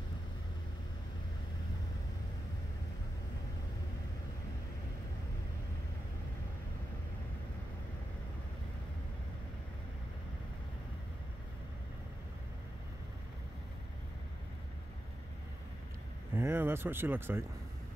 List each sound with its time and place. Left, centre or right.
16.3 s speech: centre